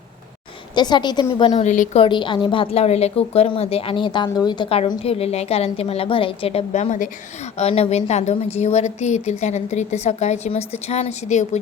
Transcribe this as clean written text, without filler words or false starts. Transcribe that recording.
त्यासाठी इथे मी बनवलेली कढी आणि भात लावलेला आहे कुकरमध्ये आणि हे तांदूळ इथं काढून ठेवलेले आहे, कारण ते मला भरायचे डब्यामध्ये. नवीन तांदूळ म्हणजे हे वरती येतील. त्यानंतर इथं सकाळची मस्त छान अशी देवपूजा.